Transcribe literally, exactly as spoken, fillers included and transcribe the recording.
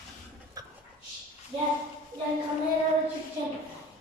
Gel, gel kamerada çıkacağım.